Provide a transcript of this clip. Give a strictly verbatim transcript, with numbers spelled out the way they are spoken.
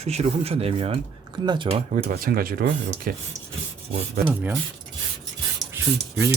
수시로 훔쳐내면 끝나죠. 여기도 마찬가지로 이렇게 뭐 빼놓으면 훨씬.